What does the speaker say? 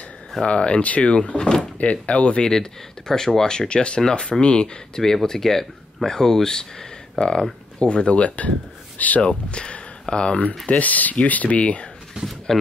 And two, it elevated the pressure washer just enough for me to be able to get my hose over the lip. So this used to be an